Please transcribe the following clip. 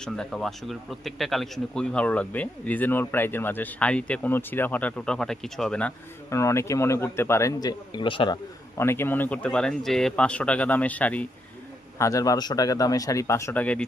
দেখাবো। আশা করি প্রত্যেকটা কালেকশনই খুবই ভালো লাগবে। রিজনেবল প্রাইজের মাঝে শাড়িতে কোনো ছিঁড়া ফাটা টোটা ফাটা কিছু হবে না। কারণ অনেকে মনে করতে পারেন যে এগুলো সরা, অনেকে মনে করতে পারেন যে 500 টাকা দামের শাড়ি, 1000-1200 টাকা দামের শাড়ি 500 টাকায়।